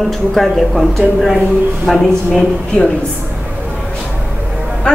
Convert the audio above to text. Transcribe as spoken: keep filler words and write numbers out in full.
To look at the contemporary management theories.